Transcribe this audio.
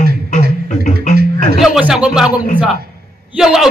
Yawa shagon Bahagon Musa. Yawa.